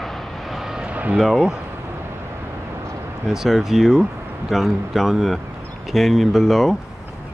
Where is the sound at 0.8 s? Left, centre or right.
Right.